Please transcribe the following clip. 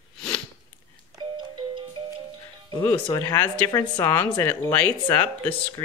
Ooh, so it has different songs and it lights up the screen.